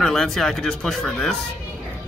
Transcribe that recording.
Lancia, I could just push for this.